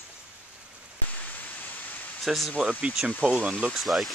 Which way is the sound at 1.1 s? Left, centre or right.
Left.